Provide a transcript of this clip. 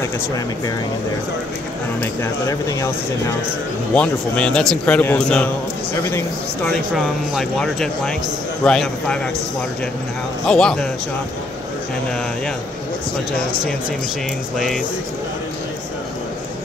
Like a ceramic bearing in there. I don't make that, but everything else is in-house. Wonderful, man. That's incredible to know. Everything starting from like water jet blanks. Right. We have a 5-axis water jet in the house. Oh, wow. In the shop. And yeah, a bunch of CNC machines, lathes.